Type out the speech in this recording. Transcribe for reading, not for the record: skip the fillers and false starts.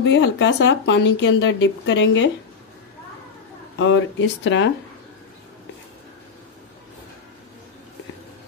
भी हल्का सा पानी के अंदर डिप करेंगे और इस तरह।